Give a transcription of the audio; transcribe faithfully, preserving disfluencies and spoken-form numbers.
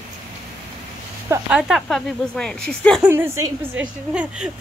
But I thought Puppy was laying. She's still in the same position.